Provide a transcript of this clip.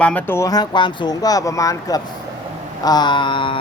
บานประตูฮะความสูงก็ประมาณเกือบ